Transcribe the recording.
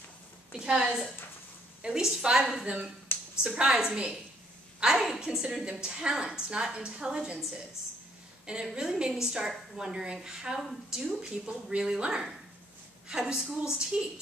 Because at least 5 of them surprised me. I considered them talents, not intelligences. And it really made me start wondering, how do people really learn? How do schools teach?